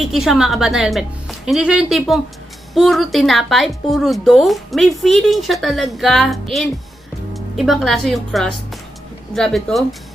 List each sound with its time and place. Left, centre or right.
0.1 s speech: centre